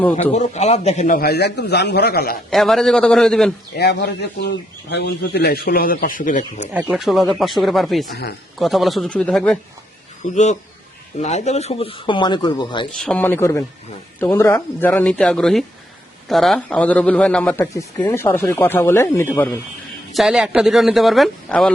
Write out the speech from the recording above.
তো গরুর কালার দেখেন না ভাই, একদম জান ভরা কালার। এভারেজে কত করে দিবেন? এভারেজে কোনো ভাই বন্ধু নাই, 16,500 করে রাখবো। 1,16,500 করে পার পিস। হ্যাঁ। কথা বলার সুযোগ সুবিধা থাকবে? সুযোগ নাই, তবে সম্মানই করবো ভাই। সম্মানই করবেন। হ্যাঁ। তো বন্ধুরা, যারা নিতে আগ্রহী তারা আমাদের রবিউল ভাইয়ের নাম্বার থাকছে স্ক্রিনে, সরাসরি কথা বলে নিতে পারবেন। চাইলে একটা দুটো নিতে পারবেন আবার।